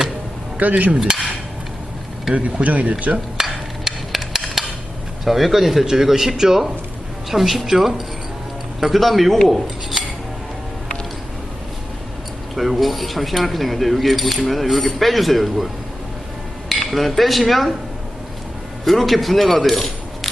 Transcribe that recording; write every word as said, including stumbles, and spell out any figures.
껴주시면 돼요. 이렇게 고정이 됐죠? 자, 여기까지 됐죠? 여기가 쉽죠? 참 쉽죠? 자, 그 다음에 요거. 자, 요거 참 희한하게 생겼는데, 여기에 보시면은 이렇게 빼주세요, 이걸. 그러면 빼시면 이렇게 분해가 돼요.